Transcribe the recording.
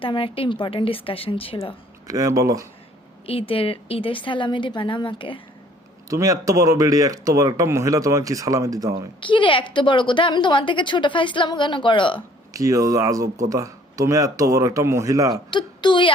আমার একটা important discussion ছিল। বলো। ঈদের সালামি দিবা না আমাকে? তুমি এত বড় বেড়ি, এত বড় একটা মহিলা, তোমাকে কি সালামি দিতাম আমি? কি রে, এত বড় কথা, আমি তোমার থেকে ছোট, ফাইসলাম কেন করো? কি আজব কথা, তুমি এত বড় একটা মহিলা। তো তুই।